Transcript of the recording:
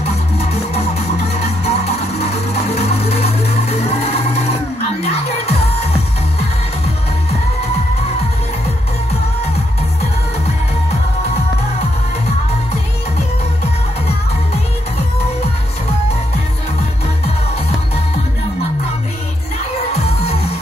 I'm not your toy. Not your toy. You stupid boy, stupid boy. I'll take you down, I'll make you watch me. Dancing with my dolls on the motherfucker beat. Not your toy.